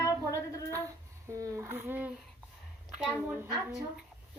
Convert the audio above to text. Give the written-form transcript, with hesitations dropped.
বলে দিতে না। কেমন আছো?